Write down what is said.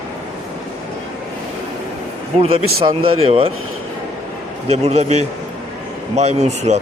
Burada bir sandalye var. Bir de burada bir maymun surat.